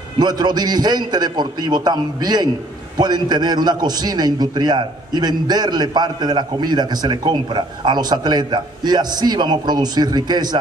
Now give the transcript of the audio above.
Nuestros dirigentes deportivos también pueden tener una cocina industrial y venderle parte de la comida que se le compra a los atletas. Y así vamos a producir riqueza.